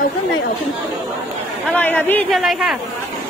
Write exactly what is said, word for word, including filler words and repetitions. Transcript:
เอาเครื่องในออกใช่ไหม อร่อยค่ะพี่เชิญเลยค่ะ